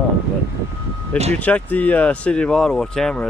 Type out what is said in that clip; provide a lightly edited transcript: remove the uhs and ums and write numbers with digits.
On, but if you check the City of Ottawa camera.